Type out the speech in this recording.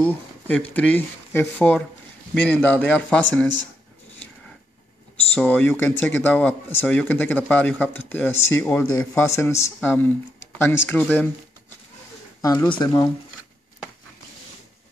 F3, F4, meaning that they are fasteners. So you can take it out. So you can take it apart. You have to see all the fasteners, unscrew them and loose them out.